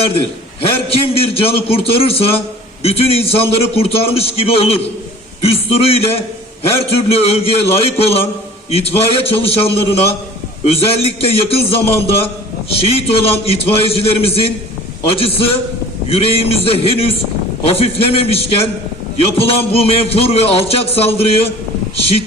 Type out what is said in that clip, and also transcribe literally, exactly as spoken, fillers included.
Her kim bir canı kurtarırsa bütün insanları kurtarmış gibi olur. Düsturu ile her türlü övgüye layık olan itfaiye çalışanlarına, özellikle yakın zamanda şehit olan itfaiyecilerimizin acısı yüreğimizde henüz hafiflememişken yapılan bu menfur ve alçak saldırıyı şiddetle